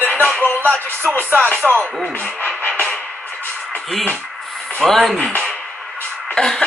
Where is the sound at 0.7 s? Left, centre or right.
Right.